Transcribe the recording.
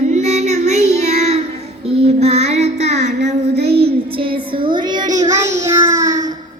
వందనమయ్యా, ఈ భారతాన ఉదయించే సూర్యుడివయ్యా.